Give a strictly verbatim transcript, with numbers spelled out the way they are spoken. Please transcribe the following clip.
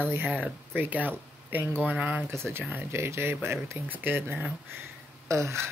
Ellie had a freak out thing going on because of John and J J, but everything's good now. Ugh.